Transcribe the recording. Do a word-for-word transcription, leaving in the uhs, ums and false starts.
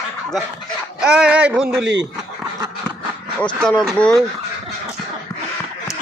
যা। এই এই ভুন্দুলি অষ্টানব্বই।